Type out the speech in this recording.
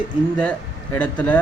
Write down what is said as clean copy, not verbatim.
இந்த இடத்துல.